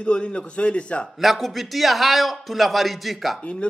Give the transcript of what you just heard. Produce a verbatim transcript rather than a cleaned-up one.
Na kupitia hayo tunafarijika.